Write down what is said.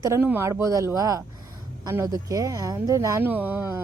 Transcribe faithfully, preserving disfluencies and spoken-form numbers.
ಥರನೂ ಮಾಡ್ಬೋದಲ್ವಾ ಅನ್ನೋದಕ್ಕೆ. ಅಂದರೆ ನಾನು.